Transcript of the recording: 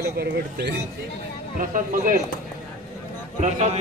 Prasad Magar, Prasad.